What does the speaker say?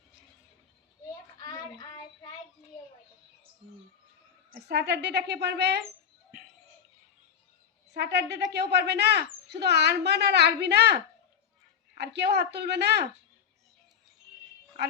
FRI Friday. স্যাটারডেটা কে পারবে? স্যাটারডেটা কেউ পারবে না? শুধু আরমান আর আরবি না? আর কেউ হাত তুলবে না? আর?